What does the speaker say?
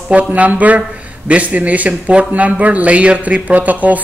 Port number, destination port number, layer 3 protocol.